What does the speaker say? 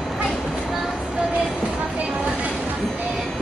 はい、一番後ろですみません、ご案内しますね。